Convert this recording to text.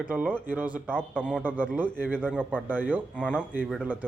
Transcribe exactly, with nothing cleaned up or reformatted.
మార్కెట్లలో ఈరోజు top tomato ధరలు ఏ విధంగా పడ్డాయో మనం ఈ వీడియోలో.